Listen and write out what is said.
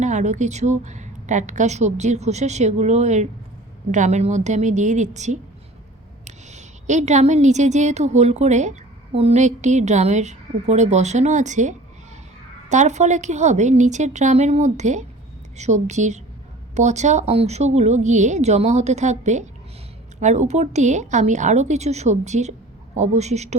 আরও কিছু টাটকা সবজির খোসা, সেগুলো এর ড্রামের মধ্যে আমি দিয়ে দিচ্ছি। এই ড্রামের নিচে যেহেতু হোল করে অন্য একটি ড্রামের উপরে বসানো আছে, তার ফলে কি হবে, নিচের ড্রামের মধ্যে সবজির পচা অংশগুলো গিয়ে জমা হতে থাকবে, আর উপর দিয়ে আমি আরও কিছু সবজির অবশিষ্ট।